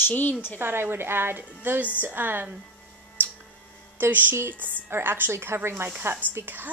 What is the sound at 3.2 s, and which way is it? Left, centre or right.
Tick-tock, right.